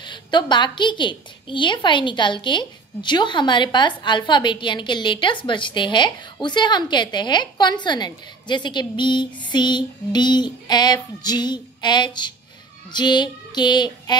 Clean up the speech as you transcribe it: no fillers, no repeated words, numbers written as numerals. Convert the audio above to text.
तो बाकी के ये 5 निकाल के जो हमारे पास अल्फ़ाबेट यानी कि लेटर्स बचते हैं उसे हम कहते हैं कॉन्सोनेंट, जैसे कि B, C, D, F, G, H, J, K,